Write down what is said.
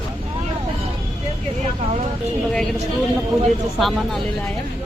बघा, इकडे पूर्ण पूजेचं सामान आलेलं आहे.